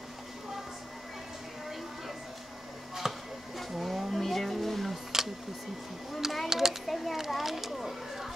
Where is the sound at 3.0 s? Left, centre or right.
Centre.